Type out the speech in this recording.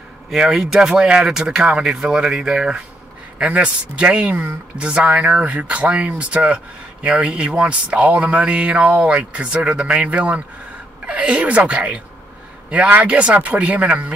You know, he definitely added to the comedy validity there. And this game designer who claims to, you know, he wants all the money and all, like, considered the main villain, he was okay. Yeah, I guess I put him in a